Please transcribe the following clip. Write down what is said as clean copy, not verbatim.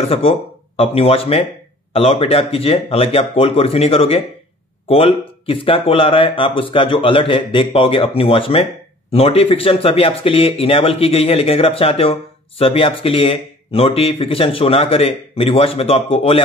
कर सको अपनी वॉच में। अलाउ पे टैप कीजिए। हालांकि आप कॉल को रिसीव नहीं करोगे, कॉल किसका कॉल आ रहा है आप उसका जो अलर्ट है देख पाओगे अपनी वॉच में। नोटिफिकेशन सभी ऐप्स के लिए इनेबल की गई है, लेकिन अगर आप चाहते हो सभी ऐप्स के लिए नोटिफिकेशन शो ना करे मेरी वॉच में तो आपको ऑल।